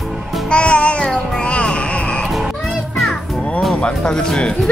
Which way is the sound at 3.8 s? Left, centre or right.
Centre.